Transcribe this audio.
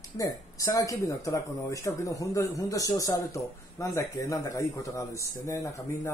ね、佐賀きびのトラコの比較のふんどしを触ると、なんだっけ、なんだかいいことがあるっつってね、なんかみんな。